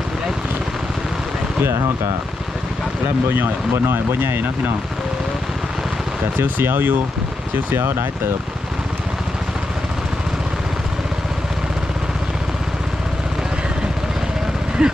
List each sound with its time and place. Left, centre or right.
6.4 s speech: right
14.8 s speech: right